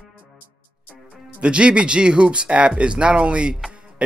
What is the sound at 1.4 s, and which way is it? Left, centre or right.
Speech, right.